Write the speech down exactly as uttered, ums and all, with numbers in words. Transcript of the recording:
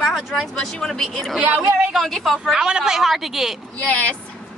Buy her drinks, but she wanna be independent. Yeah, we already gonna get for free. I wanna play hard to get. Yes.